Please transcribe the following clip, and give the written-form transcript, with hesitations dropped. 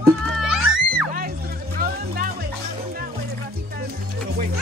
Guys, throw them that way. Throw them that way. Rafita. No, wait.